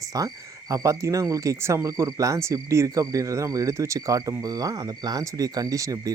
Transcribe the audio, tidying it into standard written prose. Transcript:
தான். பார்த்தீங்கன்னா உங்களுக்கு எக்ஸாம்பிளுக்கு ஒரு பிளான்ஸ் எப்படி இருக்குது அப்படின்றத நம்ம எடுத்து வச்சு காட்டும்போது தான் அந்த பிளான்ஸுடைய கண்டிஷன் எப்படி.